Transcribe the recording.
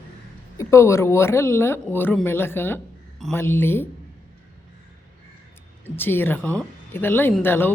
இப்போ ஒரு உரலில் ஒரு மிளகாய், மல்லி, ஜீரகம் இதெல்லாம் இந்த அளவு.